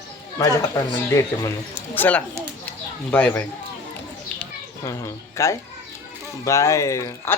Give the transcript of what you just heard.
माझ्या हातानं देते म्हणून. चला, बाय बाय. काय बाय.